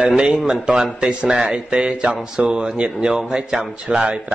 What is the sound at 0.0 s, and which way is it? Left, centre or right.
Speech, centre.